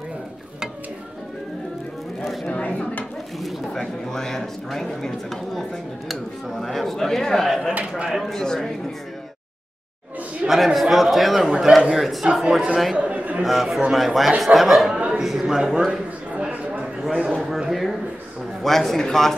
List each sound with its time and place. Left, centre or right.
2.4 s a sound: left
3.3 s speech: centre
10.4 s speech: centre
11.4 s a man's voice: centre
11.9 s a man's voice: centre
12.9 s chatter: right
13.4 s speech: centre
14.9 s a sound: centre
15.1 s a man's voice: centre
15.9 s a sound: centre
17.3 s speech: centre
18.6 s speech: centre